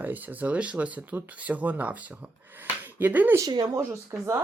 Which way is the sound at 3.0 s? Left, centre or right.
Right.